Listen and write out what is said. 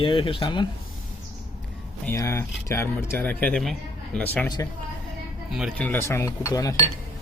આવ્યો છે સામાન. અહીંયા ચાર મરચાં રાખ્યા છે મેં, લસણ છે, મરચું લસણ હું કૂટવાના છે.